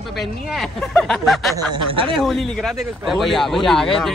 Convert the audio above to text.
पे पहननी है। अरे होली लिख रहा देखो इस पे। भैया, भैया आ गए।